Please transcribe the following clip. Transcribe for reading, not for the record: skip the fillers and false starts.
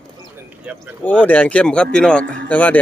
โอ้แดงเข้มครับพี่น้องแต่ว่าแด